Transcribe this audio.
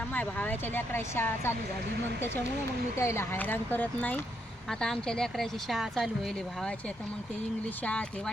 माझ्या भावाच्या लेकराची शाळा चालू झाली, मग त्याच्यामुळं मग मी त्याला हैराण करत नाही. आता आमच्या लेकराची शाळा चालू होईल भावाच्या, तर मग ते इंग्लिश शाळा ते.